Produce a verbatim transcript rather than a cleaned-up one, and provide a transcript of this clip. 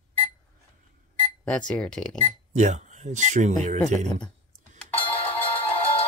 That's irritating. Yeah, extremely irritating.